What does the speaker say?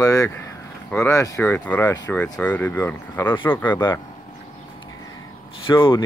Человек выращивает, выращивает своего ребенка. Хорошо, когда все у